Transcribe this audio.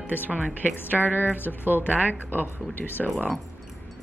This one on Kickstarter, it's a full deck. Oh, it would do so well.